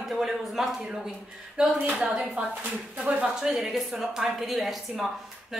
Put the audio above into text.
Volevo smaltirlo, quindi l'ho utilizzato, infatti dopo vi faccio vedere che sono anche diversi, ma non